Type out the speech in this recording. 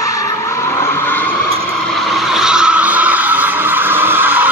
(no speech)